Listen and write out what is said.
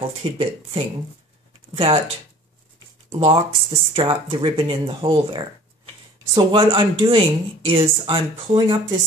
Tidbit thing that locks the strap, the ribbon in the hole there. So what I'm doing is I'm pulling up this